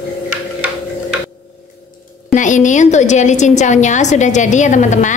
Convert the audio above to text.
Nah, ini untuk jelly cincaunya sudah jadi ya teman-teman.